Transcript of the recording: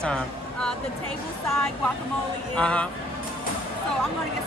Time. The table side guacamole is. So I'm going to get